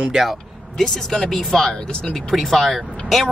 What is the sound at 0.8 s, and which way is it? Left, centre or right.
Speech, centre.